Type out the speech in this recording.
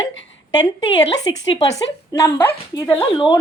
10th இயரில் 60% நம்ம இதெல்லாம் லோன்.